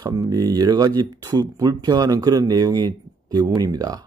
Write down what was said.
참 여러 가지 불평하는 그런 내용이 대부분입니다.